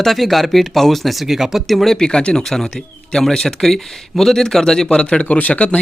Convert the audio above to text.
तथापि गारपीट, पाऊस, नैसर्गिक आपत्तीमुळे पिकांचे नुकसान होते. त्यामुळे शेतकरी मुदतीत कर्जाची परतफेड करू शकत नाही.